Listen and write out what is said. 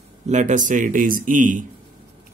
Let us say it is E.